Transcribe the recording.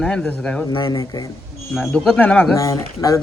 नाही ना तसं काय होत? नाही नाही, काही नाही. नाही दुखत नाही ना मागं? नाही नाही.